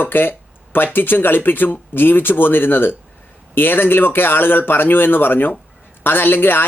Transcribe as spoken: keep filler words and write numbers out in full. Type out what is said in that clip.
ഒക്കെ പറ്റിച്ചും കളിപ്പിച്ചും ജീവിച്ചു പോന്നിരുന്നത് ഏതെങ്കിലുമൊക്കെ ആളുകൾ പറഞ്ഞു എന്ന് പറഞ്ഞോ, അതല്ലെങ്കിൽ.